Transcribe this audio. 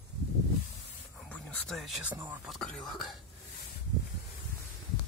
Будем ставить сейчас новый подкрылок.